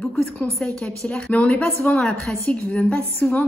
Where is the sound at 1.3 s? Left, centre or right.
Left.